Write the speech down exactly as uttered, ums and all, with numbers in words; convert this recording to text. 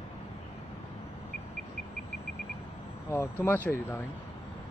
Oh, too much already, darling.